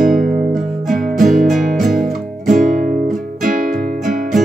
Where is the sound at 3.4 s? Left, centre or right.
Right.